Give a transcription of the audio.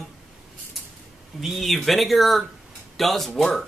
The vinegar does work.